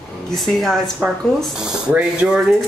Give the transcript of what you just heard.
You see how it sparkles? Ray Jordan.